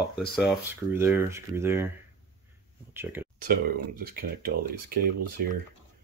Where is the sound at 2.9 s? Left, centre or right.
Centre.